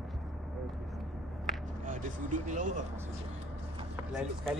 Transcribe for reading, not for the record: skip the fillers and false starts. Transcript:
Ah, dia sudut ni lawa. Lalu sekali.